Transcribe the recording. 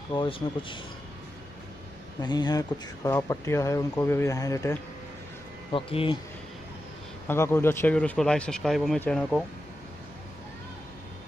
और इसमें कुछ नहीं है, कुछ ख़राब पट्टियाँ है, उनको भी अभी रहने देते हैं। बाकी अगर कोई अच्छे लगे तो उसको लाइक सब्सक्राइब और मेरे चैनल को।